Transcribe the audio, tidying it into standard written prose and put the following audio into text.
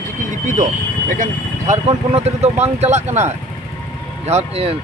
ᱪᱤᱠᱤ ᱞᱤᱯᱤ ᱫᱚ ᱮᱠᱮᱱ ᱡᱷᱟᱲᱠᱷᱚᱸᱰ ᱯᱚᱱᱚᱛ ᱨᱮᱫᱚ ᱵᱟᱝ ᱪᱟᱞᱟᱜ ᱠᱟᱱᱟ᱾